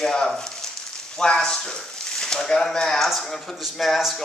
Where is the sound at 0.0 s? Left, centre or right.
Left.